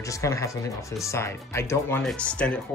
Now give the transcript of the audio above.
Just kind of have something off to the side. I don't want to extend it.